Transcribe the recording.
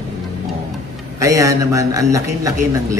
Oh. Kaya naman, ang laki-laki ng